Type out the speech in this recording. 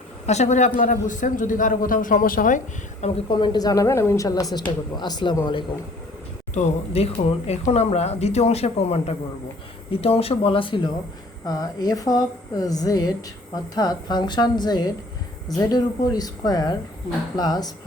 আশা করি আপনারা বুঝছেন। যদি কারো কোথাও সমস্যা হয়, আমাকে কমেন্টে জানাবেন, আমি ইনশাল্লাহ চেষ্টা করব। আসসালামু আলাইকুম। তো দেখুন, এখন আমরা দ্বিতীয় অংশের প্রমাণটা করব। দ্বিতীয় অংশ বলা ছিল F of Z, অর্থাৎ ফাংশন জেড, জেডের উপর স্কোয়ার প্লাস।